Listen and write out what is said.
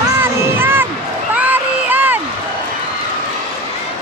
Parian! Parian!